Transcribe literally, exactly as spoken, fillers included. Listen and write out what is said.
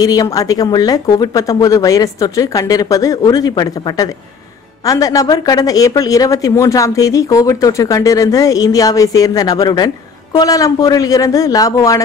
வீரியம் அதிகமுள்ள கோவிட் பத்தொன்பது வைரஸ் தொற்று கண்டிருப்பது உறுதிப்படுத்தப்பட்டது. அந்த நபர் கடந்த ஏப்ரல் இருபத்தி மூன்றாம் தேதி கோவிட் தொற்று கண்டிருந்த இந்தியாவை சேர்ந்த நபருடன் கோலாலம்பூரில் இருந்து லாபுவான.